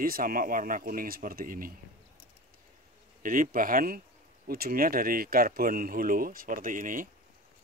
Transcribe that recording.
Sama warna kuning seperti ini. Jadi bahan ujungnya dari karbon holo seperti ini.